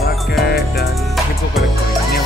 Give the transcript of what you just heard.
Pakai dan Hippo Collector. Ini yang